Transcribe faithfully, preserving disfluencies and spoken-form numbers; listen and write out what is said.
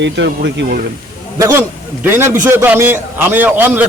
এইটার উপরে কি বলবেন? দেখুন, ড্রেনের বিষয়ে তো আমি আমি অন।